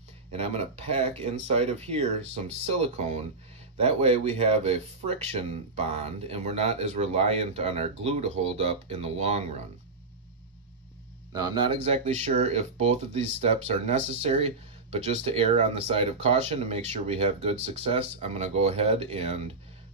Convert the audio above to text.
And I'm going to pack inside of here some silicone. That way we have a friction bond and we're not as reliant on our glue to hold up in the long run. Now, I'm not exactly sure if both of these steps are necessary, but just to err on the side of caution to make sure we have good success, I'm going to go ahead and